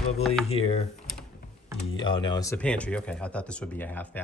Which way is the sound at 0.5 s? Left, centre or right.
Left.